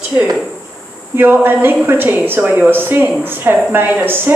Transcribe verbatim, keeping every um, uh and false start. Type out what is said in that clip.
Two. Your iniquities or your sins have made a